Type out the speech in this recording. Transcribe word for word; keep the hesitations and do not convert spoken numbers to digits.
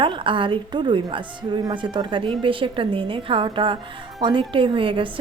আর একটু রুই মাছ, রুই মাছের তরকারি বেশি একটা নিয়ে নেই, খাওয়াটা অনেকটাই হয়ে গেছে।